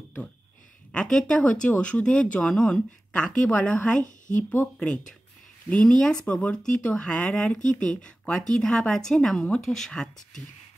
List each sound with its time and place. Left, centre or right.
0.9 s speech: centre